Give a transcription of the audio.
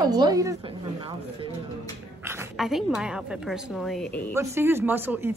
What you just put in her mouth too. I think my outfit personally 8. Let's see whose muscle eats.